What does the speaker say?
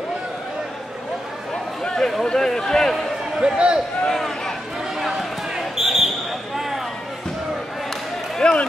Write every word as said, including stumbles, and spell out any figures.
That's it, Jose, that's it. Get back. Dylan.